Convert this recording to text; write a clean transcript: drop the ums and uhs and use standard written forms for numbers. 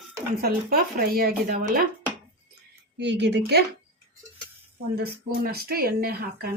ಒಂದು ಸ್ವಲ್ಪ ಫ್ರೈ ಆಗಿದಾವಲ್ಲ, ಈಗ ಇದಕ್ಕೆ ಒಂದು ಸ್ಪೂನಷ್ಟು ಎಣ್ಣೆ ಹಾಕೋಣ.